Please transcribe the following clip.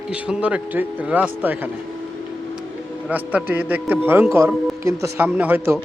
কি সুন্দর একটি রাস্তা এখানে। রাস্তাটি দেখতে ভয়ঙ্কর, কিন্তু সামনে হয়তো।